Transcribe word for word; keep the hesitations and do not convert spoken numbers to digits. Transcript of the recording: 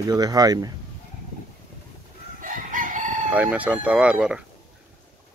Yo de Jaime. Jaime Santa Bárbara.